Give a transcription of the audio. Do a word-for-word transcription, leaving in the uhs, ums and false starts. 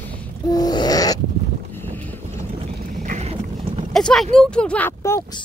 It's like neutral drop, folks.